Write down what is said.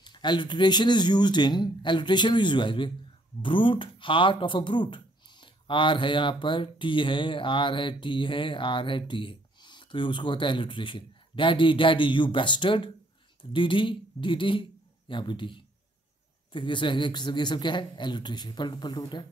Alliteration is used in, alliteration is used brute, heart of a brute. R है यहाँ पर, T है, R है, T है, R है, T है, तो ये उसको होता है alliteration. Daddy daddy you bastard, D D D D, यहाँ पे डी, तो ये सब क्या है? एलिट्रेशन। पलटो पलटो बेटा।